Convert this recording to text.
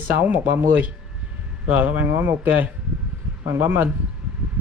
130. Rồi các bạn bấm OK, bạn bấm in.